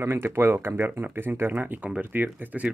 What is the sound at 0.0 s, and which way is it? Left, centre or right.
Speech, right.